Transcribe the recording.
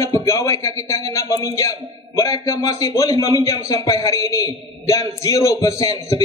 Pegawai kaki tangan nak meminjam, mereka masih boleh meminjam sampai hari ini dan 0% service.